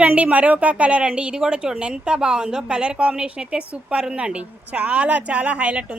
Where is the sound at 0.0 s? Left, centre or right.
Right.